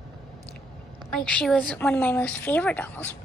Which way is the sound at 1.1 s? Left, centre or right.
Centre.